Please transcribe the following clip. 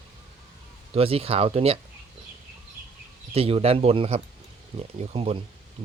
ตัวสีขาวตัวเนี้ย จะอยู่ด้านบนนะครับ เนี่ยอยู่ข้างบน